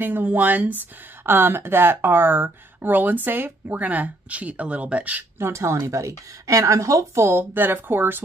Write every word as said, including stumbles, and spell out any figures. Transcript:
The ones um, that are roll and save, we're gonna cheat a little bit. Shh, don't tell anybody. And I'm hopeful that, of course,